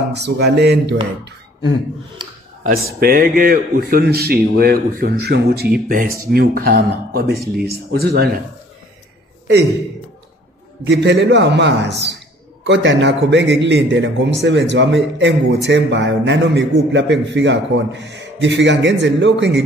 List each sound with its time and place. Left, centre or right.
0.1 s a man's voice: right
2.6 s a man's voice: right
10.9 s a man's voice: right